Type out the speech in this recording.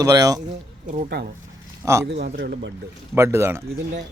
പറയാമോ? ഇത് റൂട്ടാണ്. ഇത് മാത്രമേ ഉള്ളൂ ബഡ്. ബഡ് ഇതാണ്. ഇതിന്റെ.